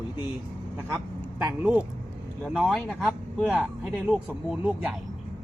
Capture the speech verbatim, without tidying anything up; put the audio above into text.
ยดีนะครับ แต่งลูกเหลือน้อยนะครับ เพื่อให้ได้ลูกสมบูรณ์ลูกใหญ่